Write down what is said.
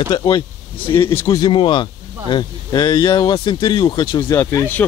Это, ой, excusez-moi. Я у вас інтерв'ю хочу взяти.